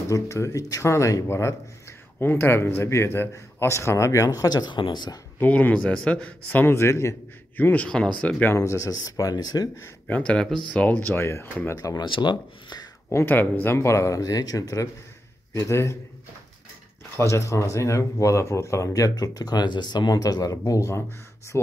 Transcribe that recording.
Turibdi. Ikki xonadan iborat. O'ng tarafimizda bu yerda oshxona, bu yon hojatxonasi. To'g'rimizda esa sanuzel yuvinish xonasi, bu yonimizda esa spalnisi, bu yon tarafi zal joyi, hurmatli obunachilar. O'ng tarafimizdan boraveramiz, yana tushuntirib, bu yerda hojatxonasi, yana vodoprovodlar ham kelib turibdi, kanalizatsiya montajlari bo'lgan. Suv.